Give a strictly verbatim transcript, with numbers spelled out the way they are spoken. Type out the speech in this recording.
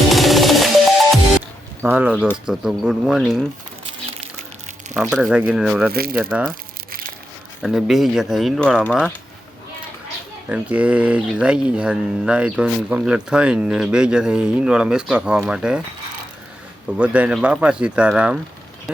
હાલો દોસ્તો, તો good morning. આપણે જાગીને નવરા થઈ ગયા હતા અને બેસી ગયા હતા હિંડોળામાં, એમ કે જાગી ગયા, નાહી ધોઈને કમ્પ્લીટ થઈને બેસી ગયા હતા હિંડોળામાં હિંચકા ખાવા માટે. તો બધાને બાપા સીતારામ.